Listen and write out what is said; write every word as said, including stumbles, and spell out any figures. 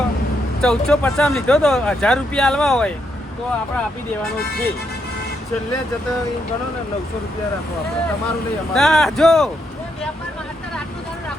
ચૌદસો પચાસ લીધો તો હજાર રૂપિયા આલવા હોય તો આપણે આપી દેવાનો છે. છેલ્લે જતા એમ ગણો ને, નવસો રૂપિયા રાખો આપણે, તમારું નહીં, અમારું. ના જો.